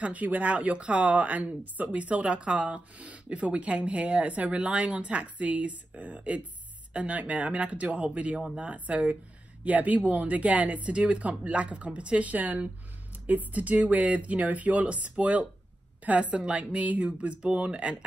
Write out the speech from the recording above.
Country without your car, and so we sold our car before we came here. So relying on taxis, it's a nightmare. I mean, I could do a whole video on that. So yeah, be warned. Again, it's to do with lack of competition. It's to do with, you know, if you're a spoiled person like me who was born and